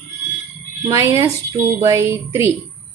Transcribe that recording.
Minus 2 by 3.